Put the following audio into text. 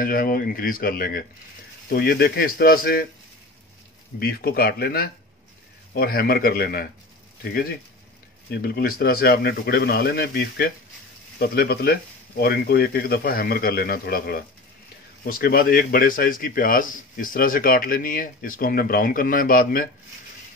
जो है वो इंक्रीज़ कर लेंगे। तो ये देखें, इस तरह से बीफ को काट लेना है और हैमर कर लेना है, ठीक है जी। ये बिल्कुल इस तरह से आपने टुकड़े बना लेने हैं बीफ के, पतले पतले, और इनको एक एक दफ़ा हैमर कर लेना थोड़ा थोड़ा। उसके बाद एक बड़े साइज़ की प्याज इस तरह से काट लेनी है, इसको हमने ब्राउन करना है बाद में।